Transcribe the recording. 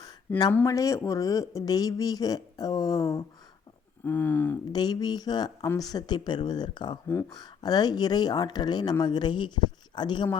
நம்மளே ஒரு தெய்வீக அம்சத்தை பெறுவதற்காகவும், அதாவது இறை ஆற்றலை நம்ம அதிகமாக.